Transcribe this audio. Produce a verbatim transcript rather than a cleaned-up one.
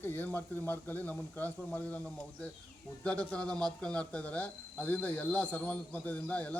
ಏನು ಮಾಡ್ತೀರಿ ಮಾಡ್ಕೊಳ್ಳಿ, ನಮ್ಮನ್ನು ಟ್ರಾನ್ಸ್ಫರ್ ಮಾಡಿರೋ ನಮ್ಮ ಉದ್ದೇ ಉದ್ದಟತನದ ಮಾತುಗಳನ್ನ ಆಡ್ತಾ ಇದ್ದಾರೆ. ಅದರಿಂದ ಎಲ್ಲ ಸರ್ವಾನುಮತದಿಂದ ಎಲ್ಲ.